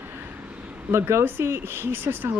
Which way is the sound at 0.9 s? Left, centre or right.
Right.